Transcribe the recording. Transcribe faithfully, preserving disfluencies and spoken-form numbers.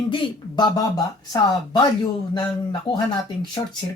Hindi bababa sa value ng nakuha nating short circuit.